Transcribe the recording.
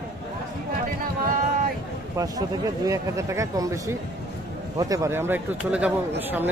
500 থেকে 2-1 হাজার টাকা কম বেশি হতে পারে। আমরা একটু চলে যাব সামনে।